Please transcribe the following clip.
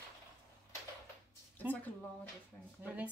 It's like a larger thing, but Really?